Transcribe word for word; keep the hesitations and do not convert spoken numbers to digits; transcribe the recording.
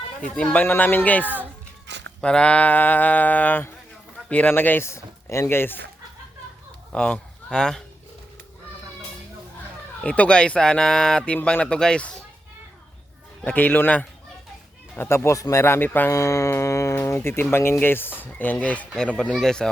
Titimbang na namin, guys. Para pira na, guys. Ayan, guys. Oh, ha? Ito, guys, ah, na timbang na to, guys. Na kilo na. At tapos marami pang titimbangin, guys. Ayan, guys, mayroon pa dun, guys. Oh.